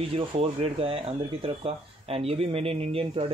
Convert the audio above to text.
304 grade का है अंदर की तरफ का। एंड ये भी made in Indian product.